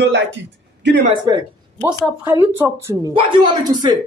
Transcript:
Don't like it. Give me my spec. Bosa, can you talk to me? What do you want me to say?